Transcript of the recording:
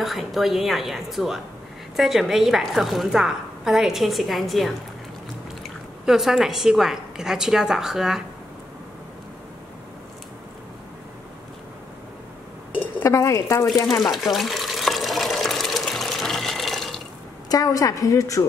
有很多营养元素。再准备100克红枣，把它给清洗干净，用酸奶吸管给它去掉枣核，再把它给倒入电饭煲中，加入像平时煮。